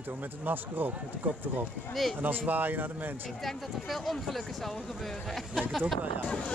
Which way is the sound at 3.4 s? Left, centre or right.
Centre.